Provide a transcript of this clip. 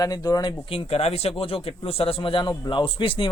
ધોરણે બુકિંગ કરાવી શકો છો. કેટલું સરસ મજાનો બ્લાઉઝ પીસની.